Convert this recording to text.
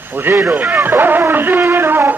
وجيله. وجيله.